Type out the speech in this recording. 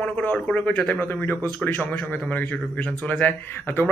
মনে করে অল করে রাখো, যাতে আমি নতুন ভিডিও পোস্ট করি সঙ্গে সঙ্গে তোমার কিছু নোটিফিকেশন চলে যায়। আর তোমরা।